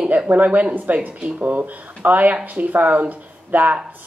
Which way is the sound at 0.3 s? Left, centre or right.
Right.